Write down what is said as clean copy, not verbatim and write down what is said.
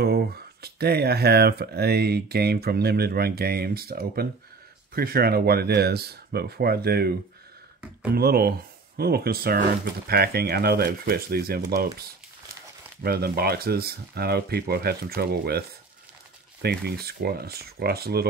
So today I have a game from Limited Run Games to open. Pretty sure I know what it is, but before I do, I'm a little concerned with the packing. I know they've switched these envelopes rather than boxes. I know people have had some trouble with things being squashed a little.